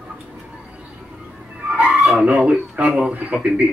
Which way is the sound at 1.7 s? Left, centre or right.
Right.